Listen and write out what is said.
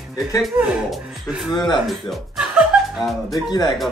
結構普通なんですよ。できない方。